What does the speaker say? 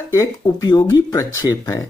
एक उपयोगी प्रक्षेप है।